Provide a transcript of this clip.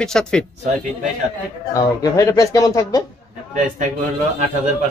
Fit 7 fit? 6 feet by 7 feet. ওকে ভাই, এটা price কেমন থাকবে? প্রাইস থাকবে হলো 8,500।